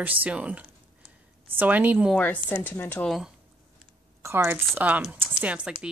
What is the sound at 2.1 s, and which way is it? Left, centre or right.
Speech, left.